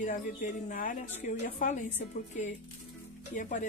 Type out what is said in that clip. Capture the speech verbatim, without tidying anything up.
Virar veterinária, acho que eu ia à falência, porque ia aparecer.